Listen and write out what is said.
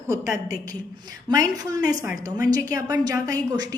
होतात देखील. माइंडफुलनेस वाढतो, म्हणजे की आपण ज्या काही गोष्टी